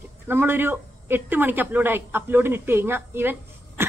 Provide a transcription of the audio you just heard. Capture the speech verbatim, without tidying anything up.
നമ്മളൊരു എട്ട് മണിക്ക് അപ്ലോഡ് അപ്ലോഡിന് ഇട്ട് കഴിഞ്ഞാൽ ഇവൻ.